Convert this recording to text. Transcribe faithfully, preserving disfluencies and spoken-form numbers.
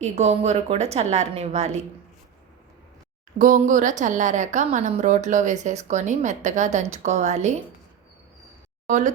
ఈ గోంగూర కూడా చల్లారనివ్వాలి. గోంగూర చల్లారాక మనం రోట్లో వేసేసుకొని మెత్తగా దంచుకోవాలి. రోలు.